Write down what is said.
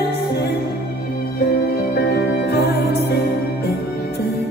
Paitsi että.